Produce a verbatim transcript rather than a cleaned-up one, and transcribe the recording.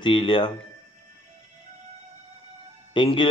എത്തിയില്ല. എങ്കിലും.